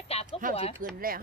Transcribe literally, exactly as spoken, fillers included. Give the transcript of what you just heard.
กลับก็ เฮาสิขึ้นแล้ว.